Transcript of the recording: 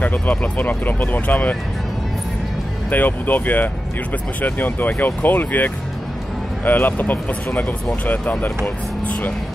Gotowa platforma, którą podłączamy w tej obudowie już bezpośrednio do jakiegokolwiek laptopa wyposażonego w złącze Thunderbolt 3.